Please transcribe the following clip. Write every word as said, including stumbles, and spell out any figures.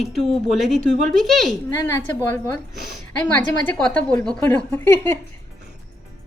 একটু বলে দিই, তুই বলবি কি? না না, আচ্ছা বল বল, আমি মাঝে মাঝে কথা বলবো কোনো।